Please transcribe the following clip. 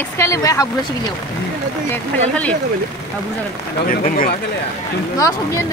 Next खालि बे हाब्रु जासिगोन इयाव। फाइनाल खालि हाब्रु जागोन। न' समनिया।